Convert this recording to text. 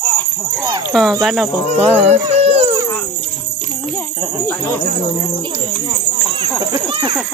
Pab no pom pob.